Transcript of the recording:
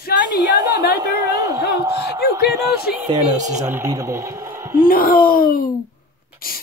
Shiny as a matter, you cannot see. Thanos is unbeatable. No!